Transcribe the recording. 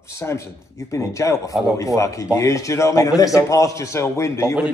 Samson, you've been in jail for 40 fucking years, do you know what I mean? Unless it passed your cell window, you wouldn't.